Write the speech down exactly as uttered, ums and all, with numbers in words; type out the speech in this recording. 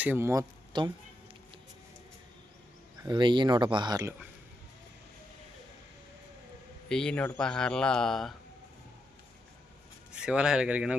మొత్తం వెయ్యి నూట పదహారులు వెయ్యి నూట పదహారుల శివాలయాలు కలిగిన.